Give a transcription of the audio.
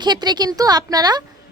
ক্ষেত্রে কিন্তু আপনারা।